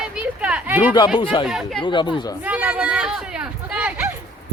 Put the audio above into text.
Druga burza idzie, druga burza. Zmiana, bo nie. Tak.